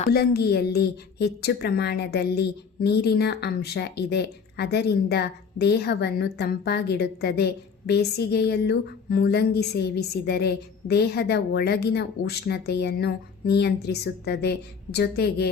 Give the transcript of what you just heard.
ಮೂಲಂಗಿಯಲ್ಲಿ ಹೆಚ್ಚು ಪ್ರಮಾಣದಲ್ಲಿ ನೀರಿನ ಅಂಶ ಇದೆ. ಅದರಿಂದ ದೇಹವನ್ನು ತಂಪಾಗಿಡುತ್ತದೆ. ಬೇಸಿಗೆಯಲ್ಲೂ ಮೂಲಂಗಿ ಸೇವಿಸಿದರೆ ದೇಹದ ಒಳಗಿನ ಉಷ್ಣತೆಯನ್ನು ನಿಯಂತ್ರಿಸುತ್ತದೆ. ಜೊತೆಗೆ.